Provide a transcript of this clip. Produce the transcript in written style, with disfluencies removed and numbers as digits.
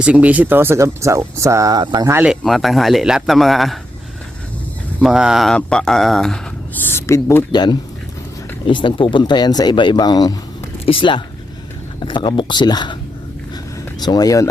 Busy busy to sa tanghali, mga tanghali. Lahat ng mga speedboat dyan is nagpupunta yan sa iba-ibang isla at nakabook sila. So ngayon.